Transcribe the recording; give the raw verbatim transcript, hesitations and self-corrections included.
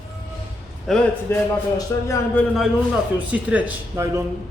Evet değerli arkadaşlar, yani böyle naylonu da atıyoruz. Streç naylon.